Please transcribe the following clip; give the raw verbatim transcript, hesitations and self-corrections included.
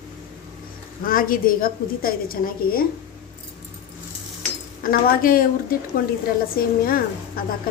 ಆಗಿದೆ, ಈಗ ಕುದೀತಾ ಇದೆ ಚೆನ್ನಾಗಿ. ನಾವಾಗೆ ಹುರಿದಿಟ್ಕೊಂಡಿದ್ರಲ್ಲ ಸೇಮಿಯಾ, ಅದು.